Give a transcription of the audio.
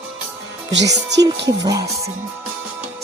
Вже стільки весен.